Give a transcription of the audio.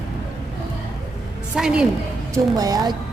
Sign in to mẹ.